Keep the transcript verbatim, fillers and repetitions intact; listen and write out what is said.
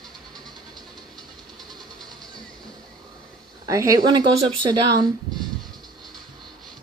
I hate when it goes upside down.